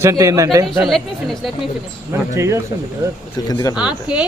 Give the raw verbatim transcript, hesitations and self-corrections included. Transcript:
ఏంటంటే Let me finish, let me finish. ఆ.